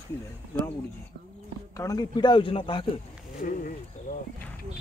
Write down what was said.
ମୁସ୍କିଲ ହେ, ଜଣା ପଡୁଛି। କାରଣ କି ପୀଡ଼ା ହଉଛି ନା ତାହାକେ।